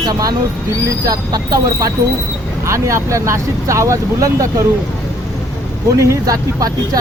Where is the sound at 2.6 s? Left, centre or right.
Right.